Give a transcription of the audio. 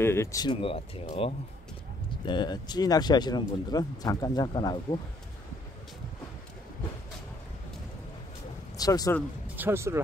치는 것 같아요. 네, 찌낚시 하시는 분들은 잠깐 잠깐 하고 철수를.